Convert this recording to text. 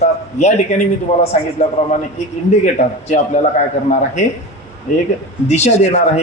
या ठिकाणी मी तुम्हाला सांगितल्याप्रमाणे एक इंडिकेटर जे आपल्याला काय करणार आहे, एक दिशा देणार आहे.